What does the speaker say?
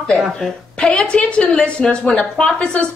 Pay attention, listeners, when the prophets are